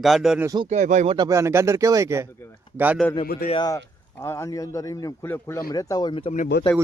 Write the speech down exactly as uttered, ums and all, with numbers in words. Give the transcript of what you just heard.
ગાડર ને શું કહેવાય ભાઈ, મોટા ભાઈ, આને ગાડર કહેવાય કે ગાડર ને બધે આ આ- આની અંદર એમને એમ ખુલ્લે ખુલ્લામાં રહેતા હોય. મેં તમને બતાવ્યું.